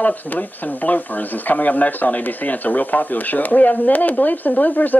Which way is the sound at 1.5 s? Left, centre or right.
Left.